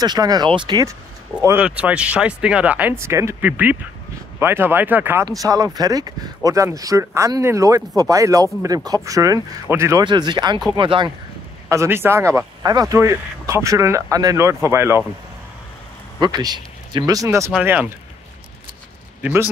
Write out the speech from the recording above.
Der Schlange rausgeht, eure zwei Scheißdinger da einscannt, bip, bip, weiter, weiter, Kartenzahlung, fertig und dann schön an den Leuten vorbeilaufen mit dem Kopfschütteln und die Leute sich angucken und sagen, also nicht sagen, aber einfach durch Kopfschütteln an den Leuten vorbeilaufen. Wirklich, sie müssen das mal lernen. Die müssen